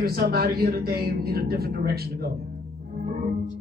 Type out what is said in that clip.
Somebody here today need a different direction to go.